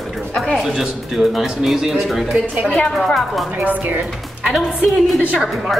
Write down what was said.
Okay. So just do it nice and easy and straight. Good take. We have a problem. Are you scared? I don't see any of the Sharpie marks.